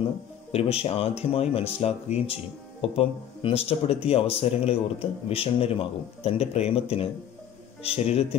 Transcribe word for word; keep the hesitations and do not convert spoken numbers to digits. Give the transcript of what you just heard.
ഒരുപക്ഷെ ആദ്യമായി മനസ്സിലാക്കുകയും ചെയ്യും. ഒപ്പം നഷ്ടപ്പെടുത്തിയ അവസരങ്ങളെ ഓർത്ത് വിഷണ്ണരുമാകും. തന്റെ പ്രേമത്തിന് ശരീരത്തിന്.